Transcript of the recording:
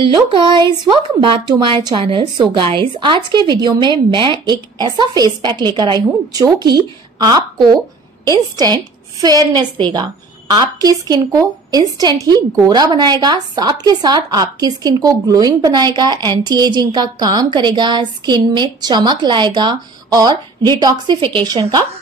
Hello guys, welcome back to my channel. So guys, आज के video में मैं एक ऐसा फेस पैक लेकर आई हूं जो कि आपको इंस्टेंट फेयरनेस देगा, आपकी स्किन को इंस्टेंट ही गोरा बनाएगा, साथ के साथ आपकी स्किन को ग्लोइंग बनाएगा, एंटी एजिंग का काम करेगा, स्किन में चमक लाएगा और डिटॉक्सिफिकेशन का